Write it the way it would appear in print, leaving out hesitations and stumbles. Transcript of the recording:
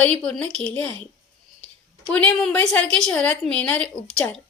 परिपूर्ण केले आहे. पुणे, मुंबईसारखे शहरात मिळणारे उपचार.